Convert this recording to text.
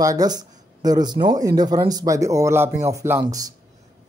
There is no interference by the overlapping of lungs.